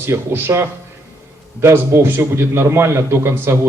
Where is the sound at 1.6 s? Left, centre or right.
Right.